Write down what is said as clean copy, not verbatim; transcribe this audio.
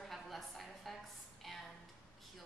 Have less side effects and heal.